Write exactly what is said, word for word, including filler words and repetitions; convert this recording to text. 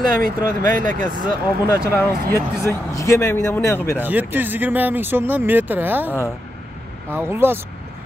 Ming turadi, mayli aka, sizni obunachilarimiz yetti yuz yigirma mingdan buni ham qilib beramiz. Yetti yuz yigirma ming so'mdan metr, ha? Ha. Ha, xullas.